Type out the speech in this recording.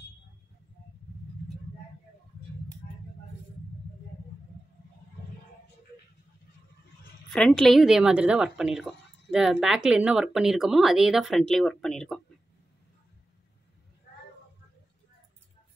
ஃப்ரண்ட்லேயும் இதே மாதிரி தான் ஒர்க் பண்ணியிருக்கோம். இந்த பேக்கில் என்ன ஒர்க் பண்ணியிருக்கோமோ அதே தான் ஃப்ரண்ட்லேயும் ஒர்க் பண்ணியிருக்கோம்.